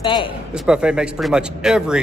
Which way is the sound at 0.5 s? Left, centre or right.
Centre.